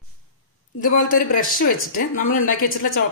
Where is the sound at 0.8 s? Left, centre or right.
Left.